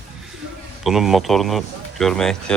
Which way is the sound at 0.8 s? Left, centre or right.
Centre.